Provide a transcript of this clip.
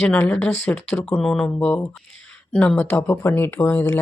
நல்ல ட்ரெஸ் எடுத்துருக்கணும். நம்ம தப்பு பண்ணிட்டோம் இதில்.